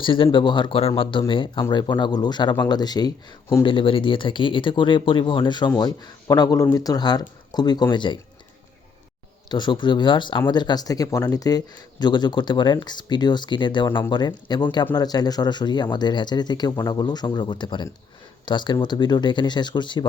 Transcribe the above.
Oxygen ব্যবহার করার মাধ্যমে আমরা এই পোনাগুলো সারা বাংলাদেশেই হোম ডেলিভারি দিয়ে থাকি। এতে করে পরিবহনের সময় পোনাগুলোর মৃত্যুর হার খুবই কমে যায়। তো সুপ্রিয় ভিউয়ার্স, আমাদের কাছ থেকে পোনা নিতে যোগাযোগ করতে পারেন ভিডিও স্ক্রিনে দেওয়া নম্বরে, এবং কি আপনারা চাইলে সরাসরি আমাদের হ্যাচারি থেকেও পোনাগুলো সংগ্রহ করতে পারেন। তো আজকের মতো ভিডিওটা এখানে শেষ করছি।